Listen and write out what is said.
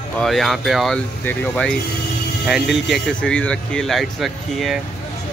और यहाँ पे ऑल देख लो भाई, हैंडल की एक्सेसरीज रखी है, लाइट्स रखी हैं।